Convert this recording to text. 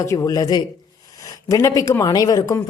உள்ளது. விண்ணப்பிக்கும் அனைவருக்கும்.